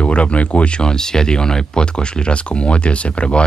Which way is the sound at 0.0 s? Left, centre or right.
Left.